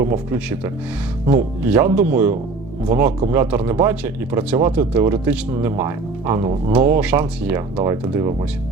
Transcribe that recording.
Включити. Ну, я думаю, воно акумулятор не бачить і працювати теоретично не має. А ну, шанс є. Давайте дивимось.